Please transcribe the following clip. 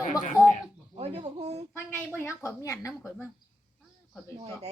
บักฮง โอ้ยอยู่บักฮุง พ่อไงบ่เห็นข่อยเมียนน้ำข่อยเบิ่งข่อยไป หน่วยใด